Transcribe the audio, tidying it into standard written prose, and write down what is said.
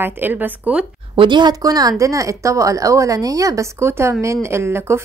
البسكوت، ودي هتكون عندنا الطبقة الأولانية بسكوتة من ال coffee.